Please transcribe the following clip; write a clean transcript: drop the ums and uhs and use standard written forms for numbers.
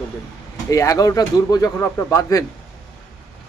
করবেন। এই 11টা দুর্ব যখন আপনার বাঁধবেন,